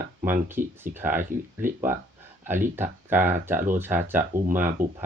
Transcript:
maṅgisikhāriva, ariṭṭhakā ca rojā ca ummāpupphanibhāsino,